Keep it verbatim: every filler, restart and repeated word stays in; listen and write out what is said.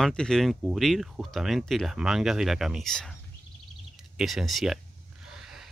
Guantes deben cubrir justamente las mangas de la camisa. Esencial.